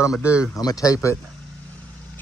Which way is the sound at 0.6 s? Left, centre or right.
Centre.